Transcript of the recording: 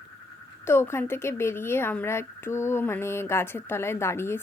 তো ওখান থেকে বেরিয়ে আমরা একটু মানে গাছের তলায় দাঁড়িয়ে।